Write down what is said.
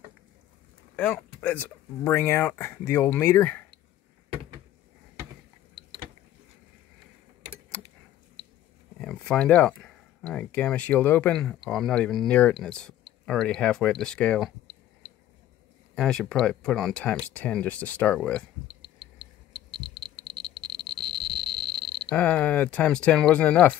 Well, let's bring out the old meter and find out. All right, GammaShield open. Oh, I'm not even near it, and it's already halfway up the scale. And I should probably put on times 10 just to start with. Times 10 wasn't enough.